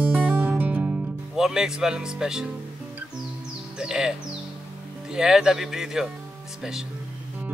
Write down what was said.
What makes Vellem special? The air. The air that we breathe here is special.